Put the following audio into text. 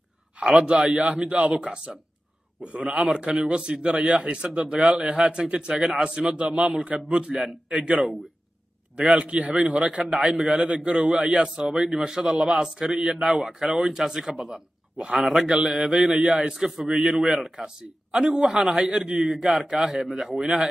Xaaladda ayaa ah mid aad u kacsan, wuxuuna amarkani uga sii darayaa xiisadda dagaal ee haatan ka taagan caasimadda maamulka Puntland ee Garowe. Dagaalkii habeen hore ka dhacay magaalada Garowe ayaa sababay dhimashada laba askari iyo dhaawac kale oo intaasi ka badan, waxaana ragga la eedaynaya ay iska fogeeyeen weerarkaasi. Anigu waxaan ahay ergeyga gaarka ah ee madaxweynaha.